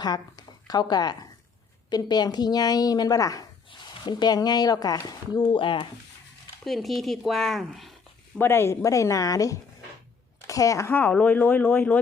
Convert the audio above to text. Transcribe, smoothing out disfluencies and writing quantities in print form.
ผัก เขาก็ เป็นแปลงที่ใหญ่แม่นบ่ล่ะ เป็นแปลงใหญ่แล้วก็อยู่ พื้นที่ที่กว้าง บ่ได้หนาเด้ แค่ห่อโรยโรยโรยโรย